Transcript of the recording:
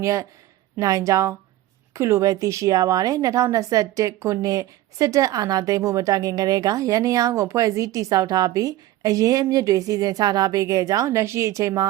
ရွက်နိုင်ကြောင်း ခုလိုပဲသိရှိရပါတယ်။2021ခုနှစ်စစ်တပ်အာဏာသိမ်းမှုမတိုင်ခင်ကတည်းကယန္တရားကိုဖွဲ့စည်းတည်ဆောက်ထားပြီးအရင်းအမြစ်တွေစီစဉ်ချထားပေးခဲ့ကြောင်းလက်ရှိအချိန်မှာ။